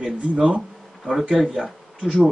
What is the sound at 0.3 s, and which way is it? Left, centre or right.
Speech, right.